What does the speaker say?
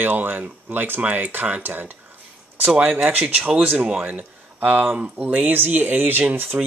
And likes my content. So I've actually chosen one. Lazy Asian 3.